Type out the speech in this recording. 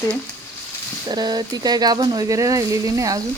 तर ती काही गाभण वगैरे राहिलेली नाही अजून.